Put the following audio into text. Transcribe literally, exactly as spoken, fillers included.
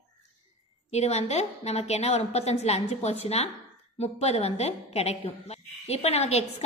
இது வந்து நமக்கு என்ன வரும்? முப்பத்தஞ்சில் அஞ்சு போச்சுன்னா முப்பது வந்து கிடைக்கும். இப்போ நமக்கு எக்ஸ்.